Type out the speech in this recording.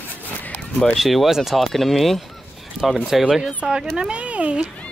But she wasn't talking to me. She was talking to Taylor. She was talking to me.